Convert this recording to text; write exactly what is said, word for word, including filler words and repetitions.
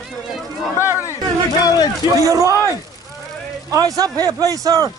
To your right. Eyes up here, please, sir.